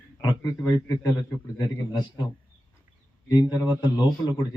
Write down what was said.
ప్రకృతి వైపరీత్యాలు వచ్చినప్పుడు జరిగిన నష్టం, దీని తర్వాత లోపల కూడా.